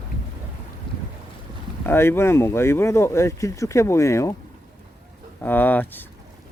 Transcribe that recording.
아, 이번엔 뭔가? 이번에도 길쭉해 보이네요. 아,